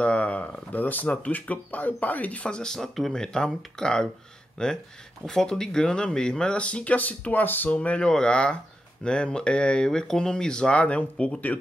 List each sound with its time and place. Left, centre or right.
0.0 s a sound: left
1.1 s speech: left
2.4 s speech: centre; by 7.7 s left
7.7 s speech: left